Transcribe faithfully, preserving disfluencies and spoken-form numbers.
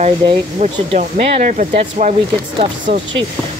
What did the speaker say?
Date, which it don't matter, but that's why we get stuff so cheap.